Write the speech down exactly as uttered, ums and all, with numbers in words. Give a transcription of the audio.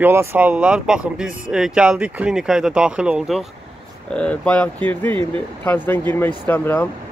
Yola salırlar. Baxın, biz e, gəldik, klinikaya da daxil olduq. E, bayaq girdik, indi təzədən girmək istəmirəm.